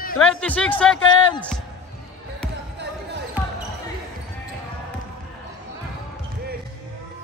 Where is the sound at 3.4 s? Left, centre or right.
Centre.